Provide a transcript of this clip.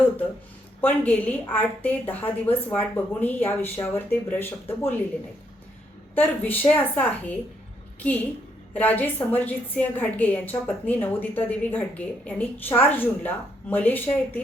होतं, पण गेली 8 ते 10 दिवस वाट बघूनही या विषयावर ते शब्द बोललेले नाहीत. तर विषय असा आहे की राजे समरजितसिंह घाटगे यांच्या पत्नी नवोदिता देवी घाटगे यांनी 4 जूनला मलेशिया येथील